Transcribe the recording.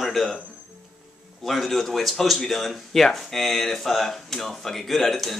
Wanted to learn to do it the way it's supposed to be done. Yeah. And if I get good at it, then.